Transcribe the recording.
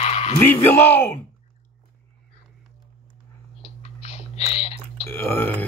Leave me alone!